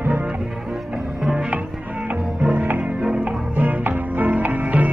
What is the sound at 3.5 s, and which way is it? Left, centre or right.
Music, right.